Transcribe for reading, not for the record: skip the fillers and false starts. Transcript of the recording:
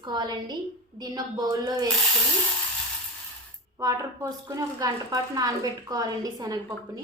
దీన్ని ఒక బౌల్లో వేసుకుని వాటర్ పోసుకుని ఒక గంట పాటు నానబెట్టుకోవాలండి శనగపప్పుని.